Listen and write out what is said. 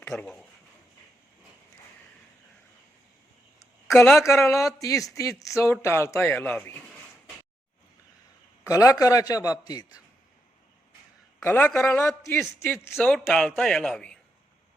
ठरवावं. कलाकाराला तीच तीच चव टाळता यायला हवी. कलाकाराच्या बाबतीत कलाकाराला तीच तीच चव टाळता यायला हवी.